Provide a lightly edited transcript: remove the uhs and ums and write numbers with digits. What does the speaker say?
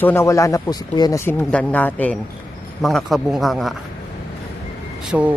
So nawala na po si kuya na sinundan natin, mga kabunganga. So